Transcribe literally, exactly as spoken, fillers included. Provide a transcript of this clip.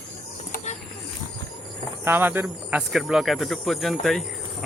তা আমাদের আজকের ব্লগ এতটুকু পর্যন্তই।